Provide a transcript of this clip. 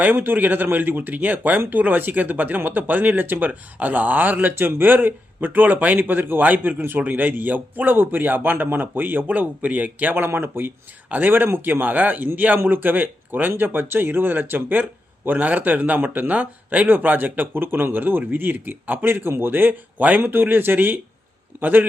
கோயம்புத்தூருக்கு என்ன தெரியுமா எழுதி கொடுத்துருக்கீங்க? கோயம்புத்தூரில் வசிக்கிறது பார்த்தீங்கன்னா மொத்தம் 17 லட்சம் பேர், அதில் 6 லட்சம் பேர் மெட்ரோவில் பயணிப்பதற்கு வாய்ப்பு இருக்குன்னு சொல்கிறீங்களா? இது எவ்வளவு பெரிய அபாண்டமான பொய், எவ்வளவு பெரிய கேவலமான பொய். அதை விட முக்கியமாக இந்தியா முழுக்கவே குறைஞ்சபட்சம் 20 லட்சம் பேர் ஒரு நகரத்தில் இருந்தால் மட்டும்தான் ரயில்வே ப்ராஜெக்டை கொடுக்கணுங்கிறது ஒரு விதி இருக்குது. அப்படி இருக்கும்போது கோயம்புத்தூர்லேயும் சரி, மதுரையிலையும்.